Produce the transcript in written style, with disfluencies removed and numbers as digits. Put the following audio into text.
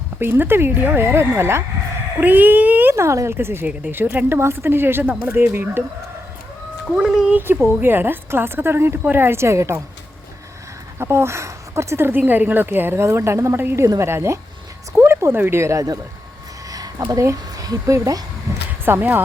അപ്പോൾ ഇന്നത്തെ വീഡിയോ വേറെ ഒന്നുമല്ല, കുറേ നാളുകൾക്ക് ശേഷം, ഏകദേശം ഒരു 2 മാസത്തിന് ശേഷം നമ്മളിതേ വീണ്ടും സ്കൂളിലേക്ക് പോവുകയാണ്. ക്ലാസ്സൊക്കെ തുടങ്ങിയിട്ട് ഇപ്പോൾ ഒരാഴ്ചയായി കേട്ടോ. അപ്പോൾ കുറച്ച് ധൃതിയും കാര്യങ്ങളൊക്കെ ആയിരുന്നു, അതുകൊണ്ടാണ് നമ്മുടെ വീഡിയോ ഒന്നും വരാഞ്ഞേ, സ്കൂളിൽ പോകുന്ന വീഡിയോ വരാഞ്ഞത്. അപ്പോൾ അതേ ഇപ്പോൾ ഇവിടെ സമയം.